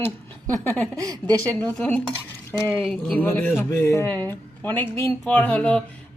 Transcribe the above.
দেশের নতুন এই কি বলে, আসবে। হ্যাঁ, অনেক দিন পর হলো।